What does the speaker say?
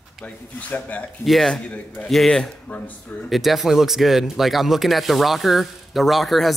Like if you step back, can you see that runs through? It definitely looks good. Like I'm looking at the rocker. The rocker has